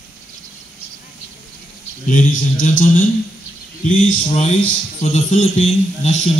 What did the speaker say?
Ladies and gentlemen, please rise for the Philippine National